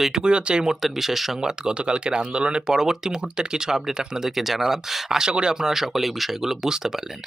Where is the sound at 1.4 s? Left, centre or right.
Centre.